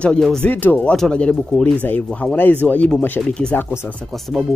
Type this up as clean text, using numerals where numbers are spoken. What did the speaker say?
Ujauzito? Watu wanajaribu kuuliza hivyo. Harmonize, wajibu mashabiki zako sasa, kwa sababu.